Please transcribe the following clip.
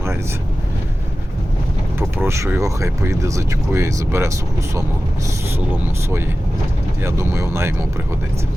Попрошу його, хай поїде затюкує і забере суху солому сої. Я думаю, вона йому пригодиться.